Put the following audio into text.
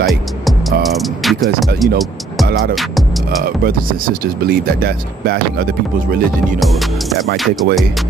Like, because, you know, a lot of brothers and sisters believe that that's bashing other people's religion, you know, that might take away.